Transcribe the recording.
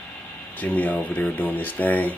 Jimmy over there doing his thing.